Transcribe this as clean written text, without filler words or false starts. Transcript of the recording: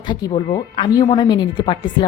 কি বলবো, আমিও মনে হয় মেনে নিতে পারতেছিলাম।